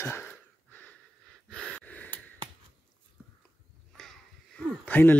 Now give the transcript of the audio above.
Finally.